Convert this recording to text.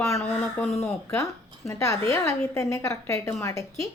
ആണോ എന്നൊക്കെ ഒന്ന് നോക്കുക. എന്നിട്ട് അതേ അളവിൽ തന്നെ കറക്റ്റായിട്ട് മടക്കി.